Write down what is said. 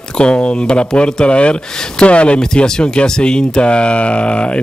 Para poder traer toda la investigación que hace INTA.